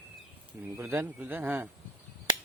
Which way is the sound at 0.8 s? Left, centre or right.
Right.